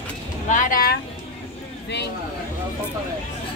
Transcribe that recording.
Lara, vem.